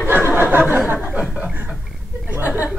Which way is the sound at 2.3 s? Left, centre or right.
Right.